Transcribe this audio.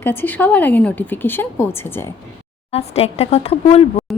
কাছে সবার আগে নোটিফিকেশন পৌঁছে যায়। লাস্ট একটা কথা বলবো।